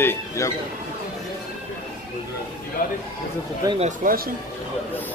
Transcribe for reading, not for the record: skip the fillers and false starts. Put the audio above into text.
Yep. Is it the thing that's flashing?